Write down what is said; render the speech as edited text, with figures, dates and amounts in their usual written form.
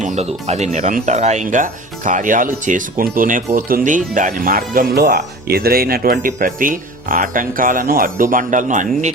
ఉండదు. అది నిరంతరాయంగా కార్యాలు చేసుకుంటూనే పోతుంది. దాని మార్గంలో ఎదురైనటువంటి ప్రతి ఆటంకాలను, అడ్డుబండలను అన్నిటి.